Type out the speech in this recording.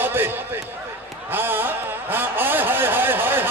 تے۔ ہاں، ہاں، آئے ہائے ہائے ہائے۔